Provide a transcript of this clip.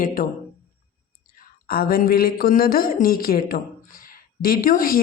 കേട്ടോ? അവൻ വിളിക്കുന്നത് നീ കേട്ടോ? Did you hear?